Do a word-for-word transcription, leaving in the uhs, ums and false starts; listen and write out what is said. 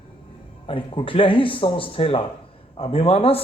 आणि कुठल्याही संस्थेला अभिमानास.